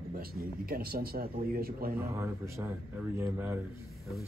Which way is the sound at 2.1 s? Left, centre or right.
Centre.